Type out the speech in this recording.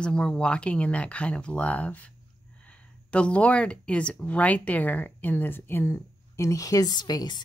And we're walking in that kind of love, the Lord is right there in his space.